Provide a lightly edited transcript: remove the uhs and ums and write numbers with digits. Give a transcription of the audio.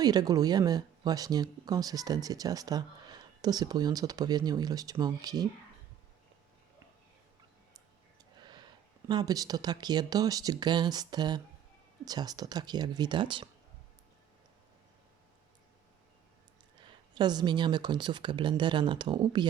I regulujemy właśnie konsystencję ciasta, dosypując odpowiednią ilość mąki. Ma być to takie dość gęste ciasto, takie jak widać. Teraz zmieniamy końcówkę blendera na tą.